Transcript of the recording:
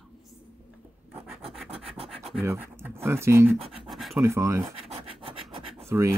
We have 13, 25, 3.